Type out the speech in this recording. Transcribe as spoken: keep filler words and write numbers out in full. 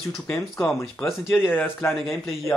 YouTube Gamescom und ich präsentiere dir das kleine Gameplay hier.